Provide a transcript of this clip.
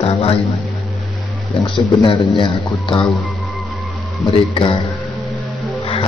Lain yang sebenarnya aku tahu mereka.